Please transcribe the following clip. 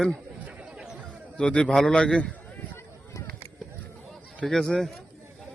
যদি ভালো লাগে, ঠিক আছে।